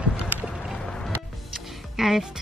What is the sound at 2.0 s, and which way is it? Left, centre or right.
Speech, centre.